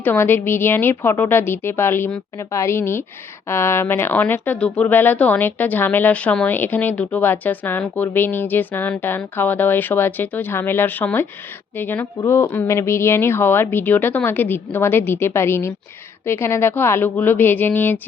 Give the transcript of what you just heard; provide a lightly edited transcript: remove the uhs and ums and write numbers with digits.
তোমাদের বিরিয়ানির ফটোটা দিতে পারিনি। মানে অনেকটা দুপুরবেলা তো অনেকটা ঝামেলার সময়, এখানে দুটো বাচ্চা স্নান করবে, নিজে স্নান টান খাওয়া দাওয়া এসব আছে, তো ঝামেলার সময়, সেই জন্য পুরো মানে বিরিয়ানি হওয়ার ভিডিওটা তোমাদের দিতে পারিনি। তো এখানে দেখো আলুগুলো ভেজে নিয়েছি।